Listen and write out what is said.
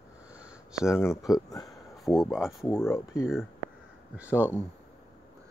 So I'm going to put 4x4 up here or something.